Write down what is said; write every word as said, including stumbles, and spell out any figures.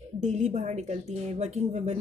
Daily बाहर निकलती हैं, वर्किंग वुमेन।